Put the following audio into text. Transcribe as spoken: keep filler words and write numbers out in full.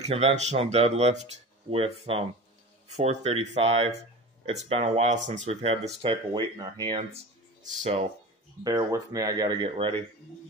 Conventional deadlift with um, four thirty-five. It's been a while since we've had this type of weight in our hands, so bear with me, I gotta get ready.